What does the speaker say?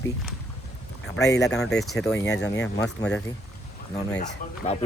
આપણા ઇલાકાનો ટેસ્ટ છે, તો અહીંયા જમીએ મસ્ત મજાથી નોનવેજ બાપુ.